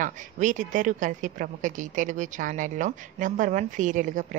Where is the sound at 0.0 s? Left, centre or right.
Right.